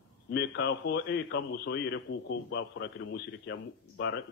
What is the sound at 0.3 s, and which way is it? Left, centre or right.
A man's voice, left.